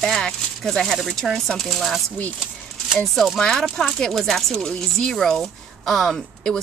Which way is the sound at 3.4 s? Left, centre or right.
Centre.